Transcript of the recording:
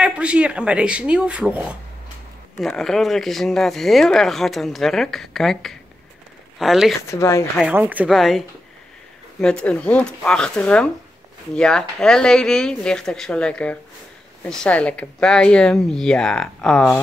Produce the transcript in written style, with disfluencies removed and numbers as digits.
Plezier en bij deze nieuwe vlog. Nou, Roderick is inderdaad heel erg hard aan het werk. Kijk, hij ligt erbij, hij hangt erbij. Met een hond achter hem. Ja, hè lady, ligt ook zo lekker. En zij lekker bij hem. Ja, ah.